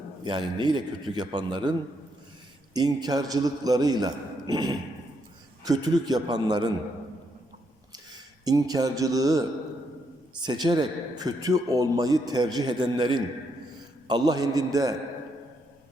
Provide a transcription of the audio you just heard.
Yani neyle kötülük yapanların? İnkarcılıklarıyla kötülük yapanların, inkarcılığı seçerek kötü olmayı tercih edenlerin Allah indinde.